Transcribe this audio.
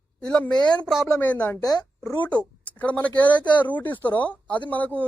ఇలా main problem ఏంటంటే route. ఇక్కడ మనకి ఏదైతే రూట్ ఇస్తారో అది మనకు.